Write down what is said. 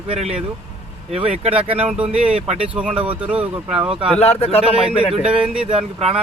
Enquiry లేదు. ఏవో ఎక్కడిదక్కడనే ఉంటుంది, పట్టించుకోకుండా పోతురు. ఒక తెల్లారితే కథం అయిపోయినట్టే. దుడ్డవేంది దానికి ప్రాణాలు.